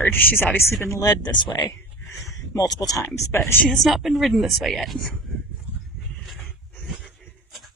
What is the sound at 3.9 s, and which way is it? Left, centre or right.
A woman's voice, centre.